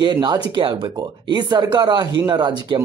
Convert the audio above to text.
ನಾಚಿಕೆ ಆಗಬೇಕು. ಈ ಸರ್ಕಾರ ಹೀನ ರಾಜಕೀಯ.